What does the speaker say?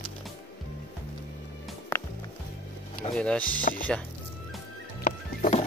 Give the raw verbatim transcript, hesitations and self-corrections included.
我们给它洗一下。